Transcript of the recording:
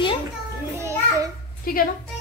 ठीक है ना।